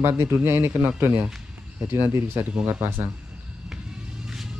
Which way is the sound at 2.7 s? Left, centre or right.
Right.